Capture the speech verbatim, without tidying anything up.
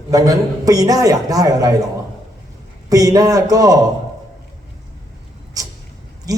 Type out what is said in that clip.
ดังนั้นปีหน้าอยากได้อะไรหรอ ปีหน้าก็